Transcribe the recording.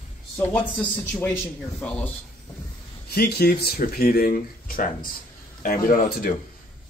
So what's the situation here, fellas? He keeps repeating trends, and we don't know what to do.